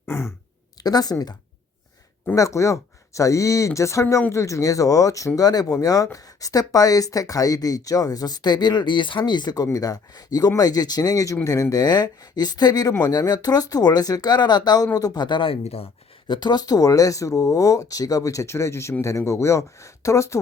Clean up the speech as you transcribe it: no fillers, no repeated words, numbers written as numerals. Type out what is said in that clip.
끝났습니다. 끝났고요. 자, 이 이제 설명들 중에서 중간에 보면 step by step guide 있죠. 그래서 스텝 1, 2, 3이 있을 겁니다. 이것만 이제 진행해 주면 되는데 이 스텝 1은 뭐냐면 Trust Wallet을 깔아라, 다운로드 받아라입니다. Trust Wallet으로 지갑을 제출해 주시면 되는 거고요. Trust